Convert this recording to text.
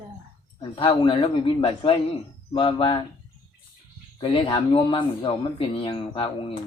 อันพระองค์นั้นแล้วไปบิณฑบาตช่วยนี่ว่า ก็เลยถามโยมมาเหมือนเรามันเป็นอิหยังพระองค์นี้